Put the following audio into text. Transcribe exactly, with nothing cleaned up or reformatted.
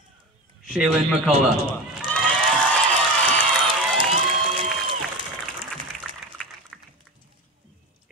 Shaylin McCullough.